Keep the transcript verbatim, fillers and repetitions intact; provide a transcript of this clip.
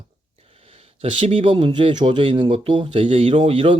자, 십이 번 문제에 주어져 있는 것도 자, 이제 이런 이런.